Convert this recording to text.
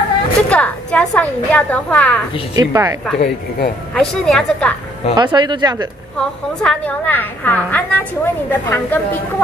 这个加上饮料的话， 100。这个一个。还是你要这个？哦，所以都这样子。好，红茶牛奶。好啊，那请问你的糖跟冰块。